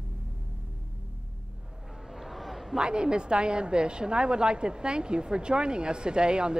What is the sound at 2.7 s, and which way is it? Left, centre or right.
A woman's voice, right.